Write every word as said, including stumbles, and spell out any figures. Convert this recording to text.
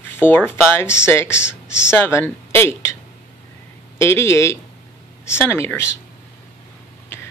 four, five, six, seven, eight. eighty-eight centimeters.